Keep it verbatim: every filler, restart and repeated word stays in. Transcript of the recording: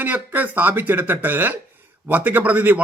ഇങ്ങനെയൊക്കെ സ്ഥാപിച്ചെടുത്തിട്ട് വത്തിക്കാൻ പ്രതിനിധി.